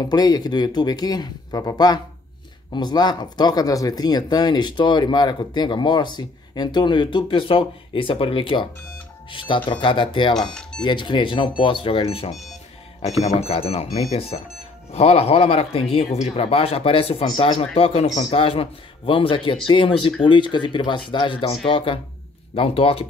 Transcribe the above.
Play aqui do YouTube aqui, papapá. Vamos lá, toca das letrinhas, Tânia, Story, Maracutenga, Morse. Entrou no YouTube, pessoal. Esse aparelho aqui, ó, está trocada a tela e é de cliente, não posso jogar ele no chão. Aqui na bancada, não, nem pensar. Rola, rola Maracutenguinha com o vídeo pra baixo, aparece o fantasma, toca no fantasma. Vamos aqui, ó, termos e políticas de privacidade, dá um toque.